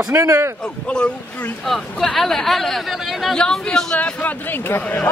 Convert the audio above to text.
Nene. Oh, hallo, doei. Oh, Elle, Elle. Jan wil even wat drinken.